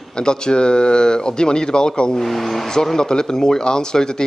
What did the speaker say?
En dat je op die manier wel kan zorgen dat de lippen mooi aansluiten.